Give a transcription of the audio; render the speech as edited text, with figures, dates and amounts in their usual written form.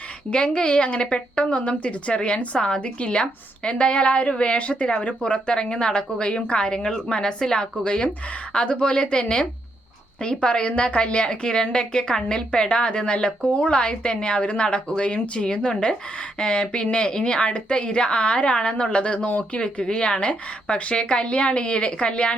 ഗംഗയെ അങ്ങനെ പെട്ടെന്നൊന്നും തിരിച്ചറിയാൻ സാധിക്കില്ല. എന്തായാലും ആ ഒരു വേഷത്തിൽ അവർ പുറത്തിറങ്ങി നടക്കുകയും കാര്യങ്ങൾ മനസ്സിലാക്കുകയും അതുപോലെ തന്നെ ഈ പറയുന്ന കിരണിന്റെയൊക്കെ കണ്ണിൽ പെടാതെ നല്ല കൂളായി തന്നെ അവർ നടക്കുകയും ചെയ്യുന്നുണ്ട്. പിന്നെ ഇനി അടുത്ത ഇര ആരാണെന്നുള്ളത് നോക്കി വെക്കുകയാണ്. പക്ഷേ കല്യാണി.